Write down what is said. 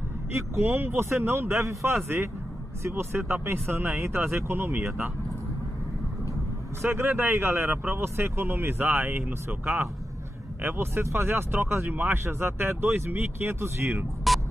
E como você não deve fazer se você tá pensando aí em trazer economia, tá? O segredo aí, galera, para você economizar aí no seu carro, é você fazer as trocas de marchas até 2.500 giros.